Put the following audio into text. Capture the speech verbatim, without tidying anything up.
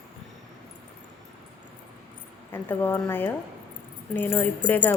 ఎంత బాగున్నాయో. నేను ఇప్పుడే.